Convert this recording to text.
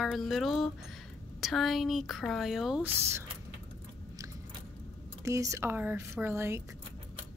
Our little tiny cryos. These are for like